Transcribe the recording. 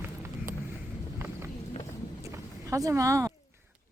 하지마.